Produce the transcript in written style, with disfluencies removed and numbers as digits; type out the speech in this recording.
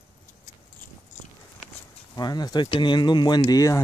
Bueno, estoy teniendo un buen día.